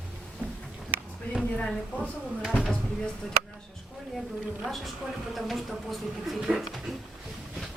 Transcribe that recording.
Господин генеральный консул, мы рады вас приветствовать в нашей школе. Я говорю в нашей школе, потому что после 5 лет.